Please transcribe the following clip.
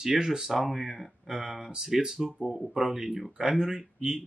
Те же самые средства по управлению камерой и